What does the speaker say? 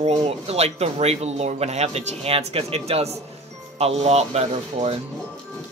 like the Ravenlord when I have the chance, because it does a lot better for him.